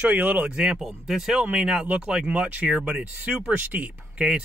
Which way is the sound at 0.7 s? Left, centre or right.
Centre.